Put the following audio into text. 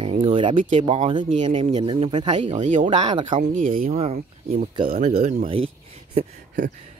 Người đã biết chơi bo tất nhiên anh em nhìn anh em phải thấy rồi, vô đá là không cái gì đúng không? Nhưng mà cửa nó gửi bên Mỹ.